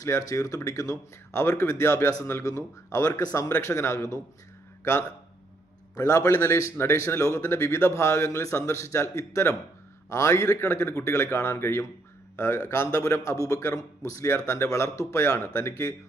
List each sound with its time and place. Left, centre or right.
0.0 s speech: left
4.8 s a man's voice: left
6.0 s speech: left
7.4 s a man's voice: left